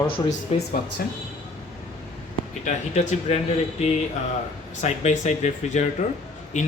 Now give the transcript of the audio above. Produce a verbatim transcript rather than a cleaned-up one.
বড়সড় স্পেস পাচ্ছেন। এটা হিটাচি ব্র্যান্ডের একটি side by side refrigerator.